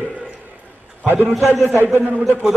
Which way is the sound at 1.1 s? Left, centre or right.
Right.